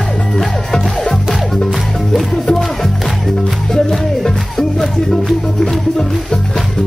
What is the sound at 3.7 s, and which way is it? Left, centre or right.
Music, centre.